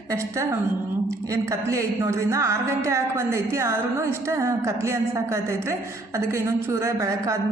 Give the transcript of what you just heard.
ಎಷ್ಟು ಏನು ಕತ್ಲಿ ಐತಿ ನೋಡ್ರಿ. ಇನ್ನು 6 ಗಂಟೆ ಯಾಕೆ ಬಂದೈತಿ, ಆದ್ರೂ ಇಷ್ಟ ಕತ್ಲಿ ಅನ್ಸಾಕತೈತ್ರಿ. ಅದಕ್ಕೆ ಇನ್ನೊಂದು ಚೂರ ಬೆಳಕಾದ.